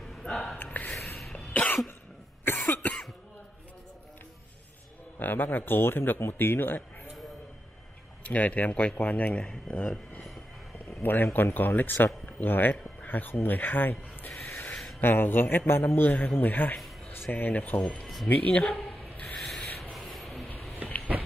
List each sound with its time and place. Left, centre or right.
0.0 s gasp: centre
0.9 s a sound: centre
1.3 s cough: left
5.2 s speech: left
8.2 s speech: left
10.9 s speech: left
17.7 s speech: centre
18.3 s a sound: left
19.3 s rub: centre
19.8 s a sound: centre